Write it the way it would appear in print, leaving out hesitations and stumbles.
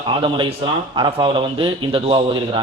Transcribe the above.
ஆதம் அலைஹிஸ்ஸலாம் அரஃபாவில் வந்து இந்த துவா ஓதிருக்கிறாங்க.